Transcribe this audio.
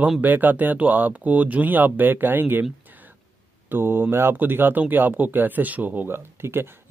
हम बैक आते हैं तो आपको जो ही आप बैक आएंगे तो मैं आपको दिखाता हूँ कि आपको कैसे शो होगा, ठीक है।